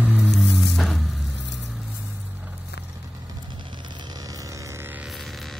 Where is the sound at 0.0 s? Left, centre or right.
Right.